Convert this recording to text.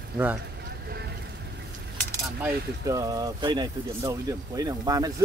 Vâng. Tàn bay từ cây này từ điểm đầu đến điểm cuối là 3,5 m.